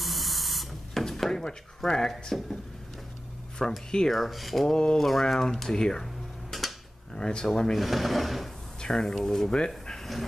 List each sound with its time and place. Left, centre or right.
0.0 s spray: centre
1.0 s drawer open or close: centre
1.8 s speech: centre
3.6 s speech: centre
4.1 s speech: centre
4.6 s a sound: centre
4.9 s speech: centre
6.5 s a sound: centre
7.2 s speech: centre
7.7 s speech: centre
8.8 s speech: centre